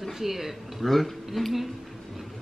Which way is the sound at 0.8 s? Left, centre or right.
Centre.